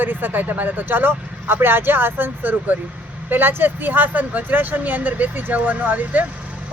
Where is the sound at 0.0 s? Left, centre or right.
Right.